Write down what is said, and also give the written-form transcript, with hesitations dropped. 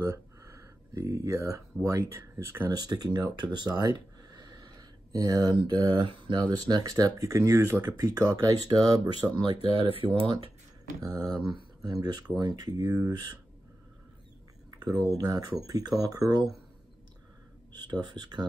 The white is kind of sticking out to the side. And now this next step, you can use like a peacock ice dub or something like that if you want. I'm just going to use good old natural peacock herl. Stuff is kind